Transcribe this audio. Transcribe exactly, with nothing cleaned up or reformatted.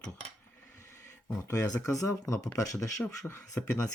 О, то я заказав, вона, по-перше, дешевша, за п'ятнадцять.